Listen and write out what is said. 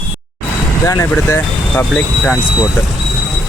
ഇതാണ് ഇവിടുത്തെ public transport.